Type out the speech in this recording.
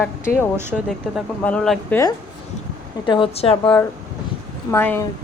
শাকটি অবশ্যই দেখতে থাকুন, ভালো লাগবে। এটা হচ্ছে আবার মায়ের।